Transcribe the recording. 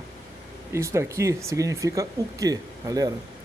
Isso daqui significa o quê, galera?